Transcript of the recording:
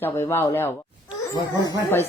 เจ้าไปเว้าแล้ว ข่อย